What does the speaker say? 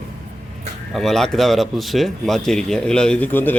ஆமாம், லாக்கு தான் வேறு புதுசு மாற்றிருக்கேன். இதில் இதுக்கு வந்து.